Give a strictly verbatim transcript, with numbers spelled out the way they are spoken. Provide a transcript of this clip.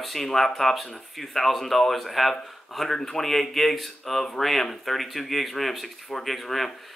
I've seen laptops in a few thousand dollars that have a hundred twenty-eight gigs of RAM and thirty-two gigs RAM, sixty-four gigs of RAM.